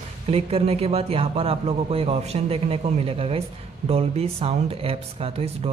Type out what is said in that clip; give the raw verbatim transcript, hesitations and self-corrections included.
Click करने के बाद यहाँ पर आप लोगों को एक ऑप्शन देखने को मिलेगा guys Dolby sound apps का। तो इस।